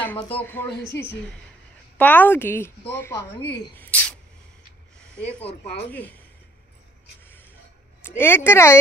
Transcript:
मैं दो खोल ही सी। पाओगी? दो पाऊंगी, एक और पाओगी। एक करा।